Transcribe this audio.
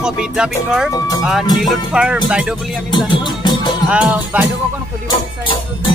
বিদ্যাপীঠৰ নীলোৎফাৰ বাইদেউ বুলি আমি জানো। বাইদেউক অকণ সুধিব বিচাৰিছোঁ যে।